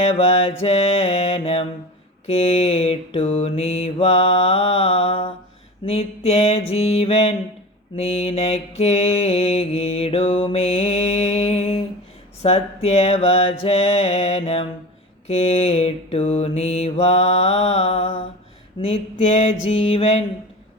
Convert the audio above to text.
വചനം കേട്ടു നീ വാ, നിത്യജീവൻ നിനക്കേകിടുമേ. സത്യവചനം കേട്ടു നീ വാ, നിത്യജീവൻ.